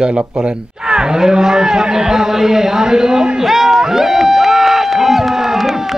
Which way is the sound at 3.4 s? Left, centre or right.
Centre.